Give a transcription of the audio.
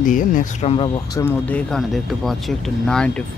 দিয়ে নেক্সট আমরা বক্সের মধ্যে এখানে দেখতে পাচ্ছি একটি 90।